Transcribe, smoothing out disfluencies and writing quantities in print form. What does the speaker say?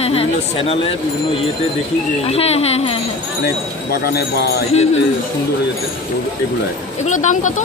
বিভিন্ন চ্যানেলে বিভিন্ন ইয়েতে দেখি যে হ্যাঁ হ্যাঁ হ্যাঁ হ্যাঁ মানে বাগানে বা ইয়েতে সুন্দর ইয়েতে এগুলো। এগুলোর দাম কত?